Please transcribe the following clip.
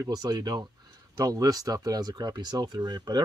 People say you don't list stuff that has a crappy sell-through rate, but